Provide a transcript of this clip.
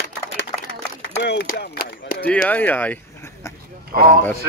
Well done, mate. DAA. Well done, bud.